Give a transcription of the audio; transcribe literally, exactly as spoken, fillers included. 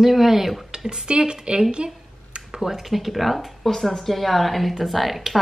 Nu har jag gjort ett stekt ägg på ett knäckebröd. Och sen ska jag göra en liten så här.